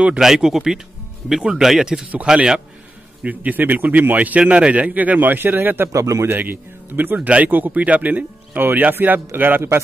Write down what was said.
तो dry cocopeat बिल्कुल dry अच्छे से सुखा लें आप, जिसमें बिल्कुल भी मॉइस्चर ना रह जाए, क्योंकि अगर मॉइस्चर रहेगा तब प्रॉब्लम हो जाएगी। तो बिल्कुल ड्राई कोकोपीट आप ले लें, और या फिर आप अगर आपके पास